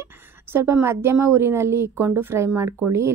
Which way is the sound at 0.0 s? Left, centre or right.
Right.